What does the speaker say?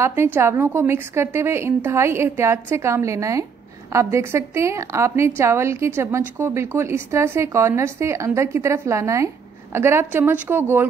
आपने चावलों को मिक्स करते हुए इंतहाई एहतियात से काम लेना है। आप देख सकते हैं आपने चावल के चम्मच को बिल्कुल इस तरह से कॉर्नर से अंदर की तरफ लाना है। अगर आप चम्मच को गोल